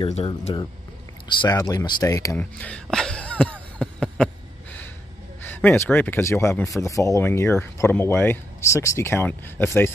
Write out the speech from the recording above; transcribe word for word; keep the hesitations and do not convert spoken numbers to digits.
They're, they're sadly mistaken. I mean, it's great because you'll have them for the following year. Put them away. sixty count. If they